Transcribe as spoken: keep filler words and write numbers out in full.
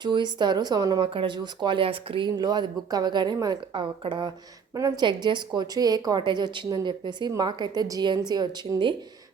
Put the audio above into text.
చూపిస్తారు. సో మనం అక్కడ చూసుకోవాలి ఆ స్క్రీన్లో. అది బుక్ అవ్వగానే మనకు అక్కడ మనం చెక్ చేసుకోవచ్చు ఏ కాటేజ్ వచ్చిందని చెప్పేసి. మాకైతే జిఎన్సి వచ్చింది.